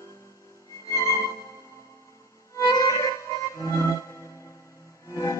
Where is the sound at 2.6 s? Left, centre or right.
Left.